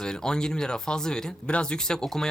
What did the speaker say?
Verin. 10-20 lira fazla verin. Biraz yüksek okumaya.